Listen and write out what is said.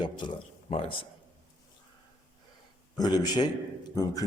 Yaptılar maalesef. Böyle bir şey mümkün.